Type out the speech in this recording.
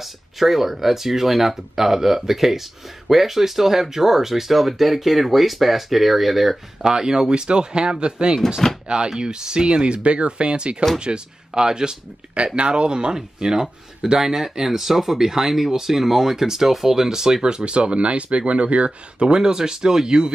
trailer. That's usually not the case. We actually still have drawers. We still have a dedicated wastebasket area there. You know, we still have the things you see in these bigger fancy coaches, just at not all the money, you know. The dinette and the sofa behind me, we'll see in a moment, can still fold into sleepers. We still have a nice big window here. The windows are still UV.